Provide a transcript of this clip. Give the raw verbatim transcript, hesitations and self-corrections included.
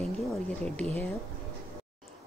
और ये रेडी है अब।